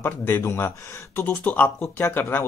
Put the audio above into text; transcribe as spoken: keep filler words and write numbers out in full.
पर दे दूंगा। तो दोस्तों आपको क्या करना है।